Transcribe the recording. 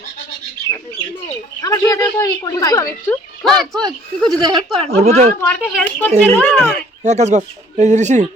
আমার বিয়েতে তো এই করি পাই। একটু খোঁজ খোঁজ, কি করছিস? হেল্প কর। ওর মধ্যে বরকে হেল্প করছে। এক কাজ কর, এই যে ঋষি।